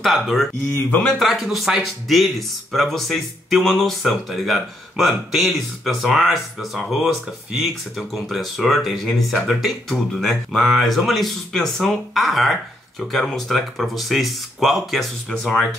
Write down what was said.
Computador. E vamos entrar aqui no site deles pra vocês terem uma noção, tá ligado? Mano, tem ali suspensão ar, suspensão a rosca, fixa, tem um compressor, tem reiniciador, tem tudo, né? Mas vamos ali em suspensão a ar, que eu quero mostrar aqui pra vocês qual que é a suspensão a ar que